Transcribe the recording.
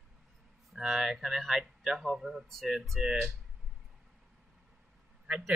এখানে হাইটটা হবে হচ্ছে যে হাইটটা।